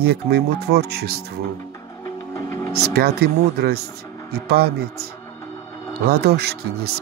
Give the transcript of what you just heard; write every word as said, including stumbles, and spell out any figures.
К моему творчеству. Спят и мудрость, и память, ладошки не спят.